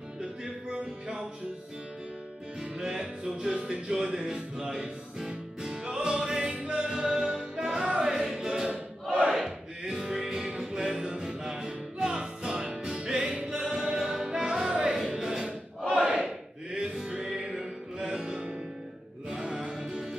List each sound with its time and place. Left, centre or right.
2.8 s music: centre
17.3 s music: centre